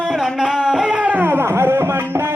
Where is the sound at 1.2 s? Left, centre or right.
Right.